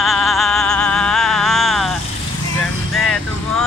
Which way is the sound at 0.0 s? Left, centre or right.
Centre.